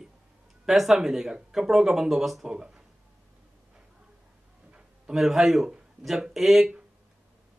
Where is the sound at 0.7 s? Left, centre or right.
Centre.